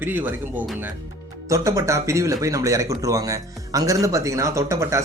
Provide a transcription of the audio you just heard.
பிரிவு வரைக்கும் போகுங்க. தொட்டபெட்டா பிரிவில் போய் நம்மளை இறக்கி விட்டுருவாங்க. அங்கேருந்து பார்த்தீங்கன்னா தொட்டபெட்டா